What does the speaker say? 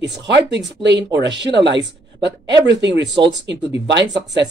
It's hard to explain or rationalize, but everything results into divine success.